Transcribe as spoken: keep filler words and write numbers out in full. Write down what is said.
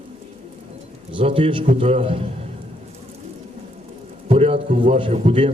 Затишку та порядку в ваших будинках.